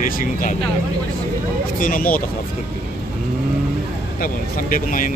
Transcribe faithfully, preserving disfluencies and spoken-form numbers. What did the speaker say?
レーシングカーで普通のモーターが作ってる。多分さんびゃくまん円。